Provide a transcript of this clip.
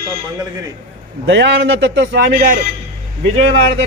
మంగళగిరి దయానంద దత్త స్వామి గారు విజయవాడ.